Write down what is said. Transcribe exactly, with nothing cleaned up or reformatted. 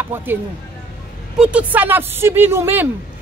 Apòte nou. Pou tout sa n ap sibi nou menm.